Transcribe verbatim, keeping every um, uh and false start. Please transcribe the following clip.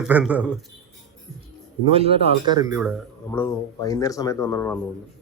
എന്താ, ഇന്ന് വലുതായിട്ട് ആൾക്കാരില്ല ഇവിടെ. നമ്മൾ വൈകുന്നേര സമയത്ത് വന്നതാണെന്ന് തോന്നുന്നു.